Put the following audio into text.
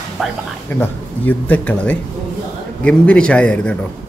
Bye bye. കണ്ടോ യുദ്ധക്കളവേ, ഗംഭീര ചായ ആയിരുന്നു കേട്ടോ.